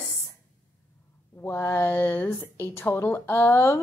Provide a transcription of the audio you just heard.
This was a total of